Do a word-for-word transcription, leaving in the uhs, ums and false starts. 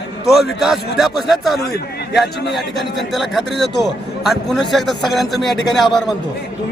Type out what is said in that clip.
तो विकास उद्यापासूनच चालू होईल याची मी या ठिकाणी जनतेला खात्री देतो आणि पुन्हा एकदा सगळ्यांचं मी या ठिकाणी आभार मानतो.